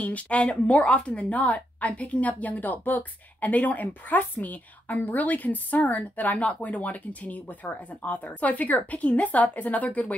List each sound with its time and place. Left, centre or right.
0.0 s a woman's voice: left